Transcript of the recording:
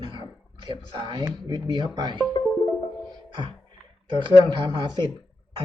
นะครับ เสียบสาย USB เข้าไป อ่ะตัวเครื่องถามหาสิทธิ์